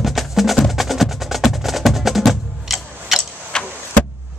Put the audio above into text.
(no speech)